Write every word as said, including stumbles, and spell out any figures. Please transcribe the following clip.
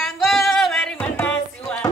Ngo vari mwana.